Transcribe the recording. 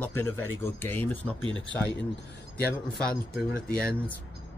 Not been a very good game. It's not been exciting. The Everton fans booing at the end.